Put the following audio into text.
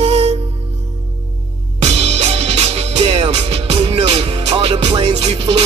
Damn, who knew? All the planes we flew.